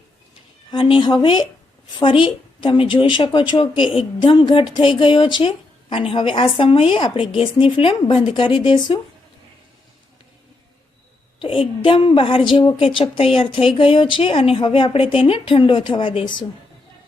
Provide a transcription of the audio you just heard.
અને હવે ફરી તમે જોઈ શકો છો કે એકદમ ઘટ થઈ ગયો છે. અને હવે આ સમયે આપણે ગેસની ફ્લેમ બંધ કરી દઈશું. તો એકદમ બહાર જેવો કેચઅપ તૈયાર થઈ ગયો છે અને હવે આપણે તેને ઠંડો થવા દઈશું.